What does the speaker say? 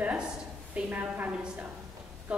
First female Prime Minister.